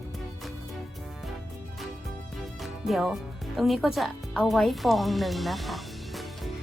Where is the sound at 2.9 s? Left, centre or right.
Centre.